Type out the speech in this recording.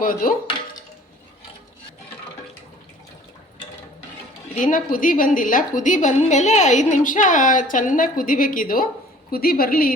ದಿನ ಕುದಿ ಬಂದಿಲ್ಲ. ಕುದಿ ಬಂದಮೇಲೆ 5 ನಿಮಿಷ ಚೆನ್ನಾಗಿ ಕುದಿಬೇಕಿದು. ಕುದಿ ಬರಲಿ.